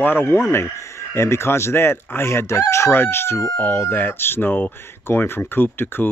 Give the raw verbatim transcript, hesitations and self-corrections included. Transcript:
Lot of warming. And because of that, I had to trudge through all that snow, going from coop to coop.